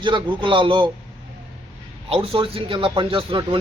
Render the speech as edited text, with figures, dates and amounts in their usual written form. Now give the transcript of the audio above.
గురుకులాల్లో అవుట్సోర్సింగ్ కింద పనిచేస్తున్నటువంటి.